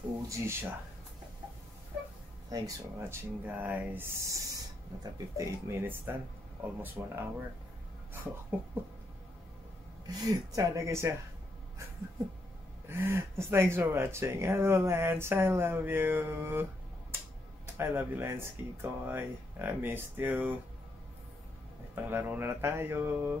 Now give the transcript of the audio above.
OG siya. Thanks for watching, guys. Naka 58 minutes done. Almost 1 hour. Tsada kasi siya. Thanks for watching. Hello, Lance. I love you. I love you, Lance Kikoy. I missed you. May panglaro na tayo.